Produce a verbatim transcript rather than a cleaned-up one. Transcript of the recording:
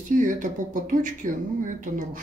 И это по поточке, ну, это нарушение.